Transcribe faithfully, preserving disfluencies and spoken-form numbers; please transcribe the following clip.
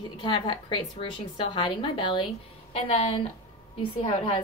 It kind of creates ruching, still hiding my belly. And then you see how it has